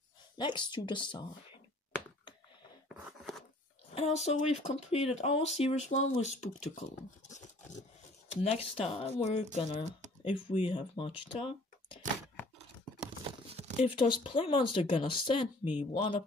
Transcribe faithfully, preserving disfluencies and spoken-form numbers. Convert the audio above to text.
Next to the sign. And also we've completed our series one with Spooktacle. Next time we're gonna, if we have much time, if those Play Monster gonna send me one of